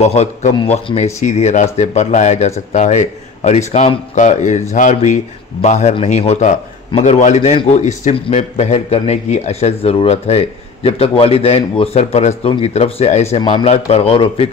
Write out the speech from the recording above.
बहुत कम वक्त में सीधे रास्ते पर लाया जा सकता है और इस काम का इजहार भी बाहर नहीं होता, मगर वालिदैन को इस सिम्त में पहल करने की अशद ज़रूरत है। जब तक वालिदैन व सरपरस्तों की तरफ से ऐसे मामलात पर गौर व।